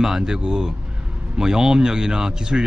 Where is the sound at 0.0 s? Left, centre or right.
Centre.